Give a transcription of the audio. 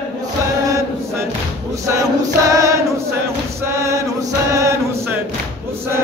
Hussain Hussain Hussain Hussain Hussain Hussain Hussain Hussain.